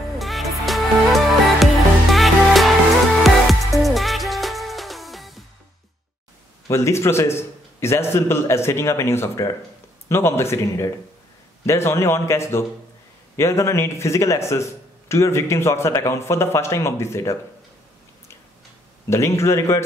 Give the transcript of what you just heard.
Well, this process is as simple as setting up a new software. No complexity needed. There is only one catch though. You are gonna need physical access to your victim's WhatsApp account for the first time of this setup. The link to the required